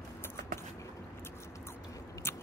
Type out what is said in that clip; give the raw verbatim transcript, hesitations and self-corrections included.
(no speech)